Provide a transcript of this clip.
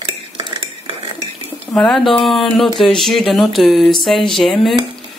Voilà donc notre jus de notre sel gemme.